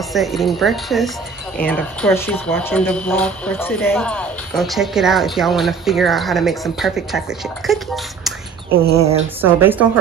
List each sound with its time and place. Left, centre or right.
0.1 s speech: centre
8.9 s speech: right
9.4 s a woman's voice: centre